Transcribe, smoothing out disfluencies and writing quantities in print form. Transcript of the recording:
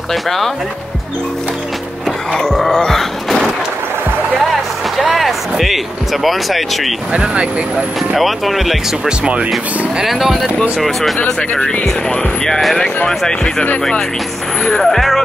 Clay Brown? Yes, yes. Hey, it's a bonsai tree. I don't like that. I want one with like super small leaves. And then the one that goes. So it looks like a really small. Yeah, I like bonsai trees that look like trees. Yeah.